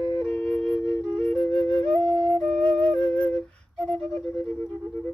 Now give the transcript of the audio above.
(no speech)